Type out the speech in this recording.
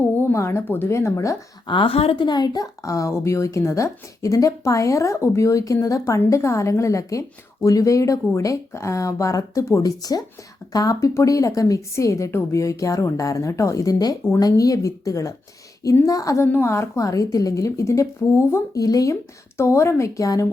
പൂവുമാണ് പൊതുവേ നമ്മൾ ആഹാരത്തിനായിട്ട് ഉപയോഗിക്കുന്നത്. ഇതിന്റെ പയറ് ഉപയോഗിക്കുന്നത് പണ്ട് കാലങ്ങളിലൊക്കെ ഉലുവയുടെ കൂടെ വറുത്ത് പൊടിച്ച് കാപ്പിപ്പൊടിയിലൊക്കെ മിക്സ് ചെയ്തിട്ട് ഉപയോഗിക്കാറുണ്ടായിരുന്നു കേട്ടോ. ഇതിന്റെ ഉണങ്ങിയ വിത്തുകൾ ഇന്ന് അതൊന്നും ആർക്കും അറിയത്തില്ലെങ്കിലും ഇതിന്റെ പൂവും ഇലയും തോരൻ വയ്ക്കാനും.